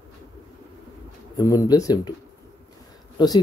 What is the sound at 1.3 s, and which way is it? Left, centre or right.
Speech, centre.